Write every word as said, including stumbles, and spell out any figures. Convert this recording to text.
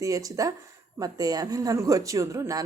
ಹಚ್ಚಿದ ಮತ್ತು ಆಮೇಲೆ ನನಗೂ ಹಚ್ಚು ಅಂದರು. ನಾನು.